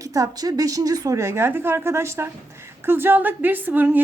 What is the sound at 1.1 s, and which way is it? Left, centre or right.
A woman's voice, right.